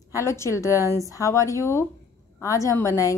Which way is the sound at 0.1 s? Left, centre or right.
Centre.